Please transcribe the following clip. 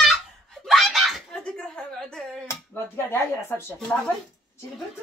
ماما هذيك راه بعد قاعد هاي العصا مشات صافي. تي.